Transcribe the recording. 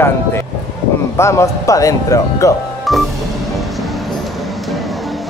Vamos pa' dentro, go.